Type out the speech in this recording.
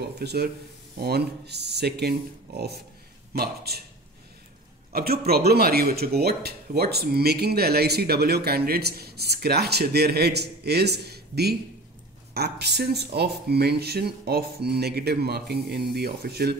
Officer on 2nd of March. अब जो problem आ रही है बच्चों को, what's making the LICAAO candidates scratch their heads is the absence of mention of negative marking in the official.